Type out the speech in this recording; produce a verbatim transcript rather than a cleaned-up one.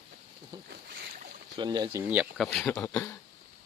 ส่วนใหญ่สิเงียบครับพี่น้อง